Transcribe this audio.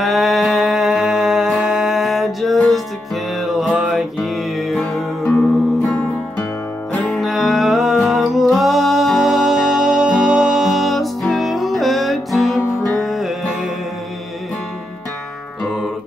Just a kid like you, and now I'm lost, too late to pray. Lord.